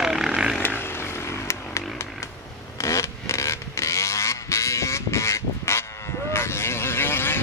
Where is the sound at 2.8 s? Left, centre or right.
Left.